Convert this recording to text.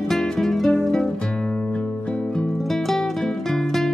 (no speech)